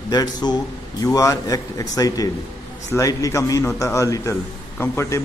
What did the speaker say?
That show you are act excited. Slightly का mean होता है a little. Comfortable.